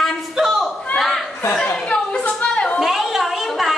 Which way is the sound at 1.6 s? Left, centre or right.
Left.